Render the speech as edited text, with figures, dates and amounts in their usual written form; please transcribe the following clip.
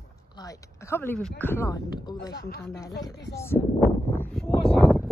Like, I can't believe we've climbed all the way from down there. Look at this.